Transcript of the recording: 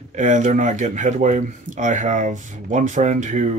and they're not getting headway. I have one friend who